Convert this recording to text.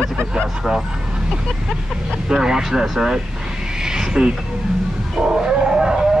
That's a good guess, though. Here, watch this, all right? Speak.